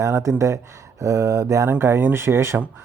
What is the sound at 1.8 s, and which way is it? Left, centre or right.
Speech, right.